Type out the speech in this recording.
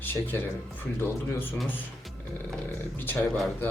Şekeri full dolduruyorsunuz. Bir çay bardağı.